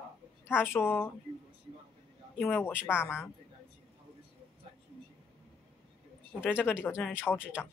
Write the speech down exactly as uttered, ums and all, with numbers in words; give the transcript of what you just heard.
他说：“因为我是爸妈。”我觉得这个理由真的超智障。